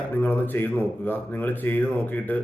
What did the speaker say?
നിങ്ങളൊന്ന് ചെയ്ത് നോക്കുക. നിങ്ങൾ ചെയ്ത് നോക്കിയിട്ട്.